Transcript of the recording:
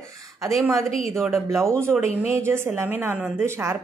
அதே மாதிரி இதோட ப்ளவுஸோட இமேஜஸ் எல்லாமே நான் வந்து ஷேர்.